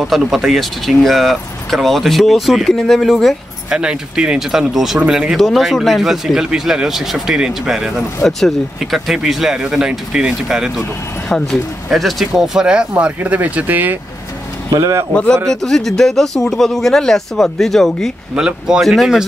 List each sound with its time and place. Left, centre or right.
0.0 s speech: centre
3.7 s speech: centre
11.2 s speech: centre; by 13.9 s right
14.7 s speech: right
15.4 s speech: centre
18.3 s speech: centre